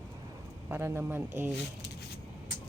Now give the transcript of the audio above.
Para naman eh.